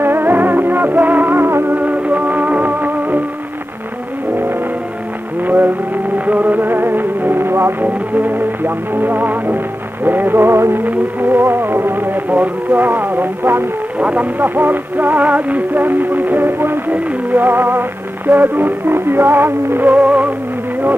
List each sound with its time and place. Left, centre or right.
0.0 s music: right
1.8 s music: right
5.4 s music: right
7.8 s music: right
13.9 s music: right
20.0 s music: right